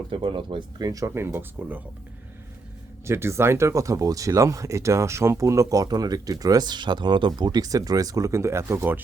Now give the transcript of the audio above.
করতে পারেন অথবা স্ক্রিনশট ইনবক্স করলে হবে। যে ডিজাইনটার কথা বলছিলাম, এটা সম্পূর্ণ কটনের একটি ড্রেস। সাধারণত বুটিক্সের ড্রেসগুলো কিন্তু এত গর্জিয়াস।